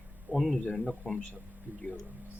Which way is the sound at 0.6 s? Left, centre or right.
Left.